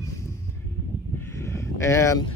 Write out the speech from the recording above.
And